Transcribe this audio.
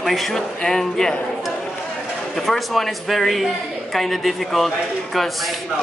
My shoot, and yeah, the first one is very kind of difficult because